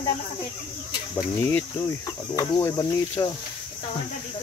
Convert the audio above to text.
Banit, uy. Adu-adu ay banit sa.